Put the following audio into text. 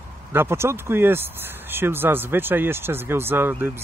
Na początku jest się zazwyczaj jeszcze związanym.